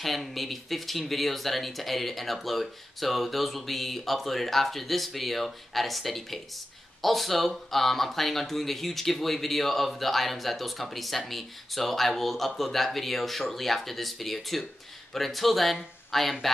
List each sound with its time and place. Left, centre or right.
0.0 s speech: centre